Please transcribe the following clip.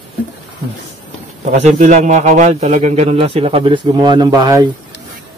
Pakasimple lang mga kawild, talagang ganun lang sila kabilis gumawa ng bahay.